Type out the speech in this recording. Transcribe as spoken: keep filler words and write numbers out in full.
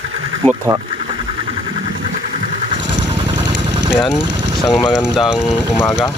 Mutha. Ayan, isang magandang umaga.